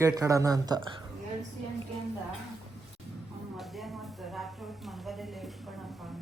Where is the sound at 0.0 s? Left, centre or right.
Centre.